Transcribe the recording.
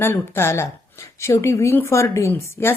लुटता आला. शेवटी wing for dreams या.